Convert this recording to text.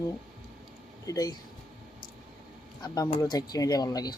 এটাই আব্বা আমল থেকে এটা ভালো লাগে।